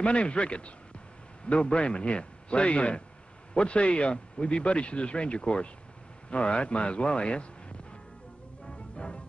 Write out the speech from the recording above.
My name's Ricketts. Bill Brayman here. Say, what say we be buddies to this ranger course? All right, might as well, I guess.